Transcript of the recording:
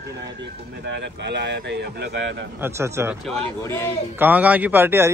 दिन आया था, कुम्मे आया था, काला आया था, ये अबलक आया था। अच्छा। बच्चे वाली घोड़ी आई थी। कहाँ कहाँ की पार्टी आ रही?